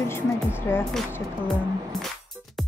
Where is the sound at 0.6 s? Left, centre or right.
Left.